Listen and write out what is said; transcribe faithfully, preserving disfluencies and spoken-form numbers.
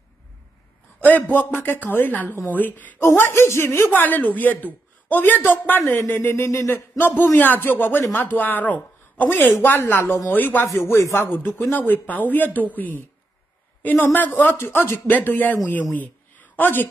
E bo pa ke kan e la lo mo he. O wa iji ni wa le lo vi edo. Ovie do pa ne ne ne ne ne ne no bu mi ajo gwa we ni ma do aro. O we wa la lo mo e wa vi owo e va go duku na we pa ovie do hu. Ino ma oji pe do ya enwuye enwuye. Oji.